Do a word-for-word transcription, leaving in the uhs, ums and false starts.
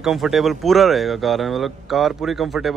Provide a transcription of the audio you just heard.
Comfortable पूरा रहेगा car में, मतलब कार पूरी कंफर्टेबल।